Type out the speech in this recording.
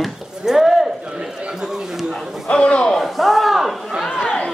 ¡Bien! ¡Vámonos! ¡Sal!